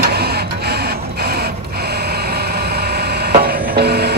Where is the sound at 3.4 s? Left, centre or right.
Right.